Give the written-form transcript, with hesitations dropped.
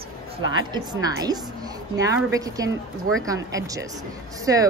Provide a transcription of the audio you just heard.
Flat, it's nice. Now Rebecca can work on edges. So.